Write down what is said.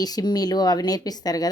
షిమ్మీలు అవి నేర్పిస్తారు కదా.